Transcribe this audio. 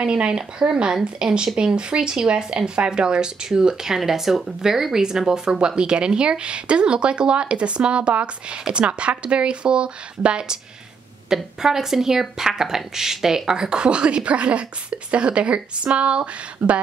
$9.99 per month and shipping free to US and $5 to Canada. So very reasonable for what we get in here. It doesn't look like a lot. It's a small box. It's not packed very full, but the products in here pack a punch. They are quality products. So they're small, but